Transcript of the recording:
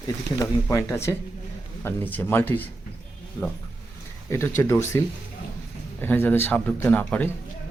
এদিকে locking point আছে, আর নিচে মাল্টি লক। এটা হচ্ছে ডোরসিল, এখানে যাতে সাপ ঢুকতে না পারে।